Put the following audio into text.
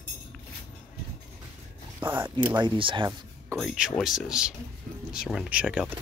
But you ladies have great choices. So we're going to check out the